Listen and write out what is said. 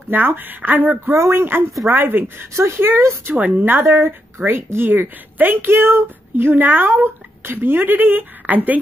Now, and we're growing and thriving. So here's to another great year. Thank you, YouNow community, and thank